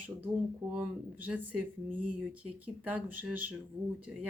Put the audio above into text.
Думку, вже це вміють, які так вже живуть.